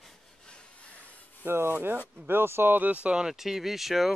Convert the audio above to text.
So, yeah, Bill saw this on a TV show.